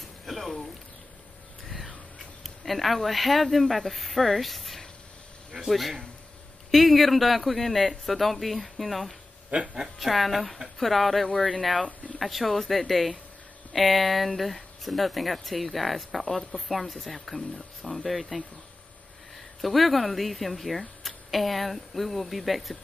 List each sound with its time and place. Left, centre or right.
0.3 s a sound: centre
2.1 s speech: centre
11.3 s speech: centre
12.2 s speech: centre